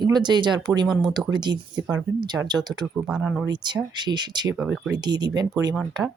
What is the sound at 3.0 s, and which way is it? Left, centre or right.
Speech, centre.